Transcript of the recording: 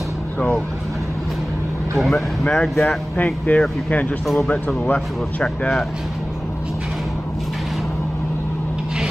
So we'll mag that pink there if you can, just a little bit to the left, we'll check that.